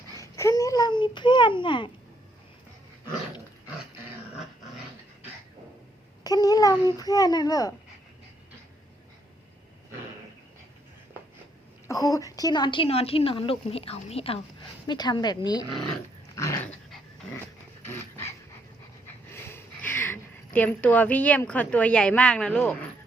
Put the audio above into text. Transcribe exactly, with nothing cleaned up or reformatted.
คืนนี้เรามีเพื่อนน่ะ คืนนี้เรามีเพื่อนน่ะเหรอ โอ้โหที่นอนที่นอนที่นอนลูกไม่เอาไม่เอา ไม่ทำแบบนี้ เตรียมตัวพี่เยี่ยมเขาตัวใหญ่มากนะลูก